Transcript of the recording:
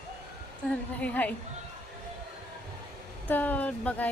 तर हाय. तर बघा.